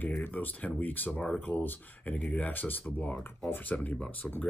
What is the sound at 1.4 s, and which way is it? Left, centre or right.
Speech, left.